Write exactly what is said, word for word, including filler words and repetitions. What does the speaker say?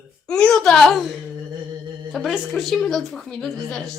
Minuta! Dobra, skrócimy do dwóch minut, bo zaraz.